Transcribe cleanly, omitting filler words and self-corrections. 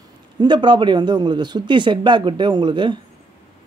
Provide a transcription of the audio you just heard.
இந்த ப்ராப்பர்ட்டி வந்து உங்களுக்கு சுற்றி செட்பேக் விட்டு உங்களுக்கு.